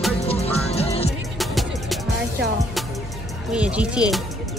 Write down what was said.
All right, y'all. We in GTA.